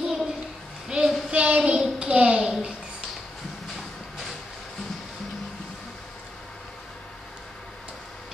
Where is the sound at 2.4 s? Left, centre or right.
Centre.